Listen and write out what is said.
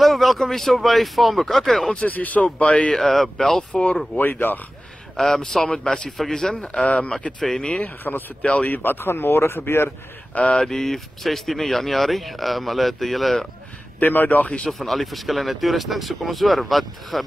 Hallo, welkom hierso by Farmboek. Okay, ons is hierso by Balfour Hooidag. Saam met Massey Ferguson. Ek het vir Henny, hy gaan ons vertel hier wat gaan môre gebeur, die 16de Januarie. Hulle het 'n hele demo dag hierso van al die verskillende toerusting. So kom ons hoor wat